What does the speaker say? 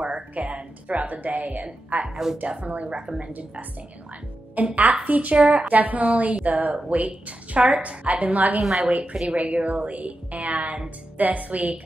Work and throughout the day, and I would definitely recommend investing in one. An app feature, definitely the weight chart. I've been logging my weight pretty regularly, and this week